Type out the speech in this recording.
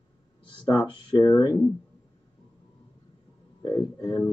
Stop sharing. Okay, and